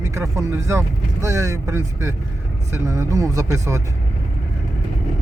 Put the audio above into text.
Мікрофон не взяв, да я і, в принципі, сильно не думав записувати.